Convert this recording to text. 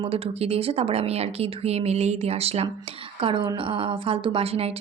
মধ্যে ঢুকিয়ে দিয়েছে। তারপরে আমি আর কি ধুয়ে মেলেই দিয়ে আসলাম, কারণ ফালতু বাসি নাইটি।